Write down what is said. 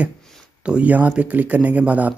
तो यहाँ पे क्लिक करने के बाद आप।